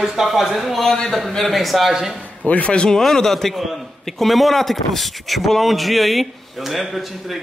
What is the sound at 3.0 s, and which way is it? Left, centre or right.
A man's voice, centre.